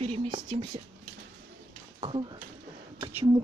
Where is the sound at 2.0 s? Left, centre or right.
Centre.